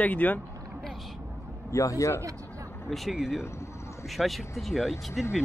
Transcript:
Gidiyorsun? 5. Yahya 5'e gidiyor. Şaşırtıcı ya. İki dil.